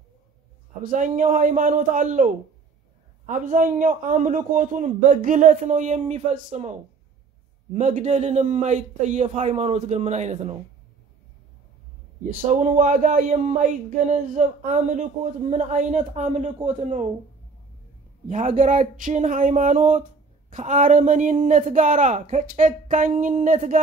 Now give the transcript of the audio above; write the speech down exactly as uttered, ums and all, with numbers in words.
አብዛኛው ሃይማኖት አለው። አብዛኛው አምልኮቱን በግለት ነው የሚፈጽመው። መግደልን የማይጠየፍ ሃይማኖት ግን ምን አይነት ነው? የሰውን ዋጋ የማይገነዘብ አምልኮት ምን አይነት አምልኮት ነው? የሀገራችን ሃይማኖት ከአረመኔነት ጋራ ከጨካኝነት ጋር።